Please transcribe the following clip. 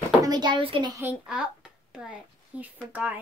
And my dad was gonna hang up, but he forgot.